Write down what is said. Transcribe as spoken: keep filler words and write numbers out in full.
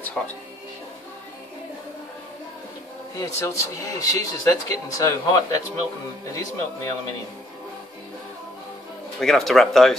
It's hot. Yeah, it's, it's yeah, Jesus, that's getting so hot. That's melting. It is melting the aluminium. We're gonna have to wrap those.